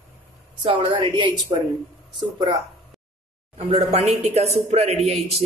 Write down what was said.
So அவ்வளோதான், ready ஆயிடுச்சு பாருங்க. சூப்பராக நம்மளோட பன்னீர் டிக்கா சூப்பராக ரெடி ஆயிடுச்சு.